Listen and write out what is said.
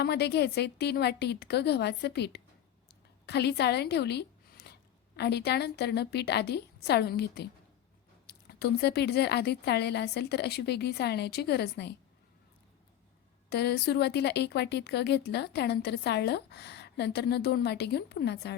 यामध्ये घ्यायचं आहे 3 वाटी इतकं गव्हाचं पीठ. खाली चाळण ठेवली आणि त्यानंतरनं पीठ आधी चाळून घेते. तुमचं पीठ जर आधीच चाळलेलं असेल तर अशी वेगळी चाळण्याची गरज नाही. तर सुरुवातीला 1 वाटी इतकं घेतलं, त्यानंतर चाळलं, नंतरनं 2 वाटी घेऊन पुन्हा चाळलं.